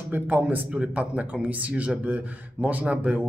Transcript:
Pomysł, który padł na komisji, żeby można było.